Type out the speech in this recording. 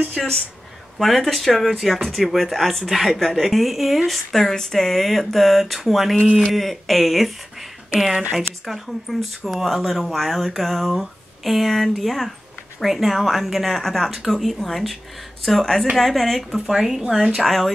It's just one of the struggles you have to deal with as a diabetic. It is Thursday, the 28th, and I just got home from school a little while ago. And yeah, right now I'm about to go eat lunch. So as a diabetic, before I eat lunch, I always